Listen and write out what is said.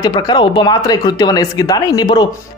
ಪ್ರಕಾರ ಒಬ್ಬ ಮಾತ್ರ ಈ ಕೃತ್ಯವನ್ನು ಎಸಗಿದ್ದಾನೆ, ಇನ್ನಿಬ್ಬರು